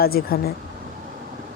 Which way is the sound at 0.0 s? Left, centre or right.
Left.